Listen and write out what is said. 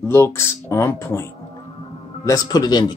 Looks on point. Let's put it in the